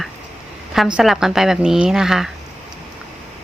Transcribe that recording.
ทำสลับกันไปแบบนี้นะคะ